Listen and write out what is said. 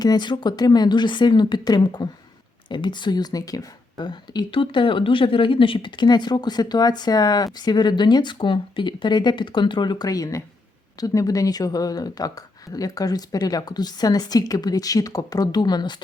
Кінець року отримає дуже сильну підтримку від союзників. І тут дуже вірогідно, що під кінець року ситуація в Сєвєродонецьку перейде під контроль України. Тут не буде нічого так, як кажуть, з переляку. Тут все настільки буде чітко продумано.